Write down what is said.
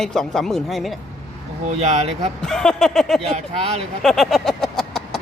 2-3 หมื่นให้ไหมเนี่ย โอ้โหอย่าเลยครับ อย่าช้าเลยครับ